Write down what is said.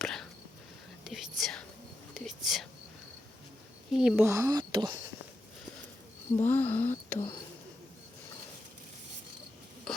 Дивіться, дивіться. Її багато. Багато.